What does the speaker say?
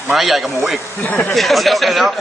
ไม้ใหญ่กับหมูอีกตอนนี้โอเคแล้ว